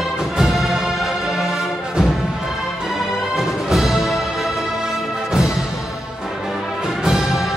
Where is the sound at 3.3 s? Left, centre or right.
Centre.